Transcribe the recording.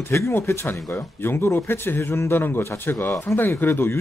대규모 패치 아닌가요? 이 정도로 패치해준다는 것 자체가 상당히 그래도